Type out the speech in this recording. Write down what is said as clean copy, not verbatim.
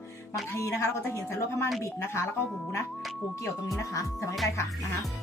บางทีนะคะเราก็จะเห็นสายลวดผ้าม่านบิดนะคะ แล้วก็หูนะหูเกี่ยวตรงนี้นะคะใส่มาใกล้ๆค่ะนะคะ